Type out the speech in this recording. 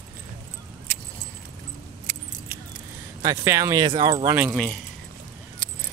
My family is outrunning me.